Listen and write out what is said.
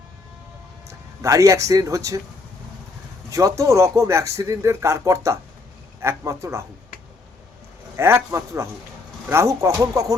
গাড়ি অ্যাক্সিডেন্ট হচ্ছে, যত রকম অ্যাক্সিডেন্টের কারকর্তা একমাত্র রাহু, একমাত্র রাহু। রাহু কখন কখন